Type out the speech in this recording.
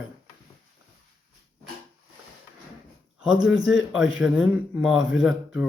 Hazreti Ayşe'nin mağfiret.